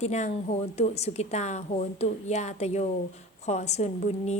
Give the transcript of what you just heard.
ตินังโหนตุสุกิตาโหนตุญาตโย ขอส่วนบุญนี้